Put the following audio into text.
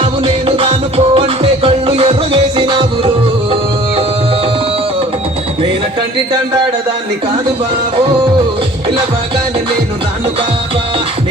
నేను రాను పో అంటే కళ్ళు ఎర్ర చేసినావురు. నేనటంటి టండాడదాన్ని కాదు బాబు, పిలవగానే నేను రాను బాబా.